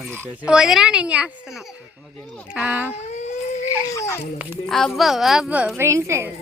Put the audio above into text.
వదినా నేను చేస్తున్నాను. అబ్బో అబ్బో ఫ్రెండ్స్.